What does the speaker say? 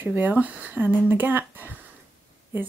Wheel, and in the gap is